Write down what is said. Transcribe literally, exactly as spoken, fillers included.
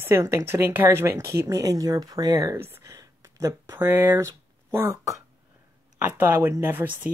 Soon. Thanks for the encouragement and keep me in your prayers. The prayers work. I thought I would never see.